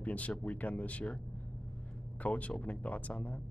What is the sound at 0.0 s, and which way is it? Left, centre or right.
Speech, left.